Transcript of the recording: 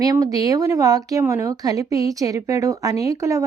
మేము దేవుని వాక్యమును కలిపి చెరిపెడు అనేకుల.